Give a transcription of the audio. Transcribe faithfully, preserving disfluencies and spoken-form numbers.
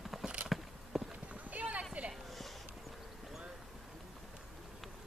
Et on accélère.